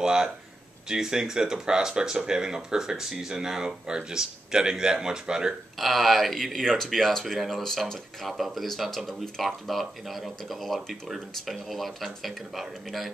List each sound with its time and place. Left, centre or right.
0.0 s speech: centre
5.8 s speech: centre